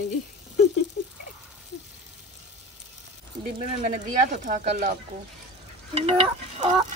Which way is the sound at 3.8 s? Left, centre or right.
Right.